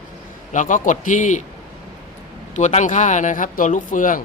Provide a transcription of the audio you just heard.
เราก็กดที่ ตัวตั้งค่านะครับ ตัวลูกเฟือง